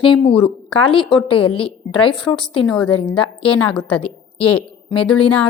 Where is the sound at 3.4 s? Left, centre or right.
Centre.